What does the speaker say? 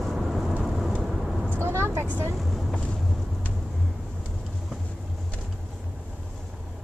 What's going on, Brixton?